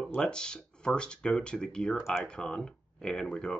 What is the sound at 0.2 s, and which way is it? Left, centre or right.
Speech, centre.